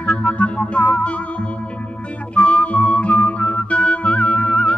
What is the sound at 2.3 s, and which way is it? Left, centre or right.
Music, left.